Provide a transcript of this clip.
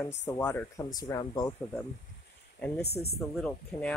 The water comes around both of them. And this is the little canal.